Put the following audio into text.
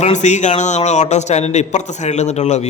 Friends, ഈ കാണുന്ന നമ്മുടെ ഓട്ടോ സ്റ്റാൻഡിന്റെ ഇപ്പുറത്തെ സൈഡിൽ നിന്നിട്ടുള്ള വ്യൂ.